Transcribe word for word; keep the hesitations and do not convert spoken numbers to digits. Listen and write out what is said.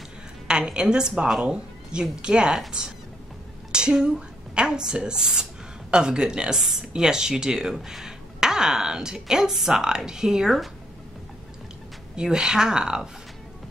And in this bottle, you get two ounces of goodness. Yes, you do. And inside here, you have